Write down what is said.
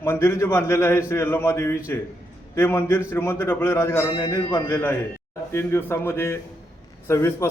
मंदिर जे बांधलेलं आहे श्री यल्लमा देवीचे, ते मंदिर श्रीमंत डफळे राजघराण्यानेच बांधलेलं आहे. 3 दिवसामध्ये 26.